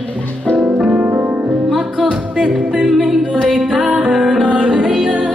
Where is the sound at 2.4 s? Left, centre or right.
Right.